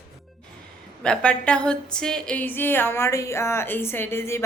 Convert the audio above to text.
ব্যাপারটা হচ্ছে এই যে আমার এই সাইডে যে।